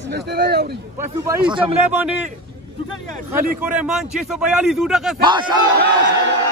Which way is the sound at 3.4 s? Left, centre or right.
Centre.